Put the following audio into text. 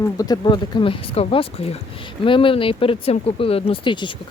Бутербродиками з ковбаскою. Ми в неї перед цим купили одну стрічечку.